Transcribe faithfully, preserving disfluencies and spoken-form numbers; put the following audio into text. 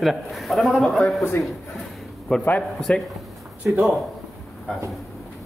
Sudah. Ada makan Buat pipe pusing. Buat pipe pusing. Situ. Ah, sini.